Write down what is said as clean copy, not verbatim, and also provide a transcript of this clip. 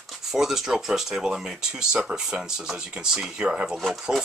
For this drill press table, I made two separate fences. As you can see here, I have a low profile.